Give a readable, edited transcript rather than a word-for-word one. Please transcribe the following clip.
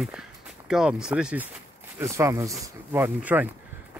Gardens. So this is as fun as riding the train.